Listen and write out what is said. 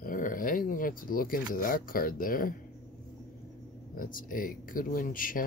Alright, we have to look into that card there. That's a Goodwin Chan.